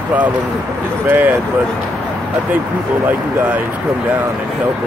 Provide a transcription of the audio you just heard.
Problem is bad, but I think people like you guys come down and help.